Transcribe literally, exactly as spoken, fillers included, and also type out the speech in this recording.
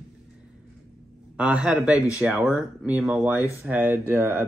I had a baby shower. Me and my wife had uh, a